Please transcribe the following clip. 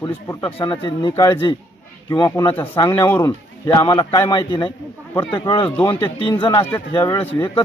Police प्रोटेक्शनाची Nikalje किंवा कुणाच्या सांगण्यावरून हे आम्हाला काय माहिती नाही. प्रत्येक वेळेस 2 ते 3 जण असतात, ह्या वेळेस एकच.